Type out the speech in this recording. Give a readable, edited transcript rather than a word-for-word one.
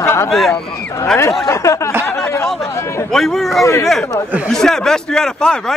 Well, you were over there. You said best 3 out of 5, right?